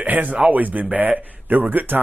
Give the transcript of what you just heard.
It hasn't always been bad. There were good times.